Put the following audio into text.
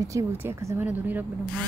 Bultii akka zamana durii Rabbi nu haa.